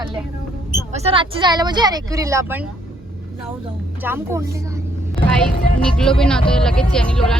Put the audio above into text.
असं रातची जायला पाहिजे यार एकवीरेला आपण. जाऊ जाऊ. जाम कोणले काही निघलो बी नव्हतो, लगेच यांनी लोला.